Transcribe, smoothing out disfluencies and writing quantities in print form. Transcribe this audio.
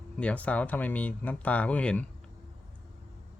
เดี๋ยวสาวทำไมมีน้ำตาเพิ่งเห็น